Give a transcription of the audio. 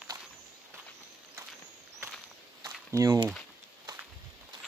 New.